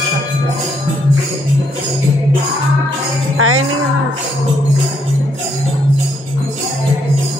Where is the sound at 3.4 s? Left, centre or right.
Right.